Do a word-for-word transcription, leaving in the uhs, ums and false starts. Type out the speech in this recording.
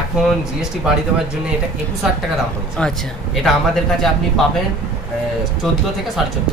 এখন জিএসটি বাড়িয়ে দেওয়ার জন্য এটা একুশ হাজার টাকা দাম হয়েছে। আচ্ছা। এটা আমাদের কাছে আপনি পাবেন চোদ্দো থেকে সাড়ে চোদ্দো।